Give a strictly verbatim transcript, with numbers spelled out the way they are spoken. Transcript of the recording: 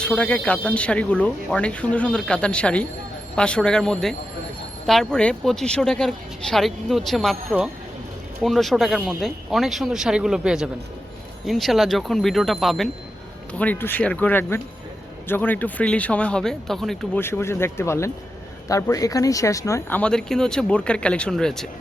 পাঁচশো টাকায় কাতান শাড়িগুলো, অনেক সুন্দর সুন্দর কাতান শাড়ি পাঁচশো টাকার মধ্যে। তারপরে পঁচিশশো টাকার শাড়ি কিন্তু হচ্ছে মাত্র পনেরোশো টাকার মধ্যে অনেক সুন্দর শাড়িগুলো পেয়ে যাবেন ইনশাল্লাহ। যখন ভিডিওটা পাবেন তখন একটু শেয়ার করে রাখবেন, যখন একটু ফ্রিলি সময় হবে তখন একটু বসে বসে দেখতে পারলেন। তারপর এখানেই শেষ নয়, আমাদের কিন্তু হচ্ছে বোরকার কালেকশন রয়েছে।